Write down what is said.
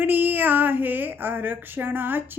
मागणी आहे आरक्षणाची.